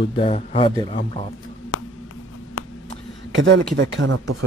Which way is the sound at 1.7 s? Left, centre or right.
Left.